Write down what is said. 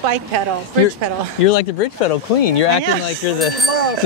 Bike pedal, bridge pedal. You're like the bridge pedal queen. You're acting like you're the